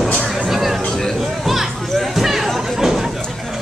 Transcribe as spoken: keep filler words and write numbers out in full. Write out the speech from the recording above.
One, two.